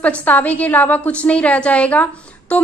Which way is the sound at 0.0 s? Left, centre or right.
Left.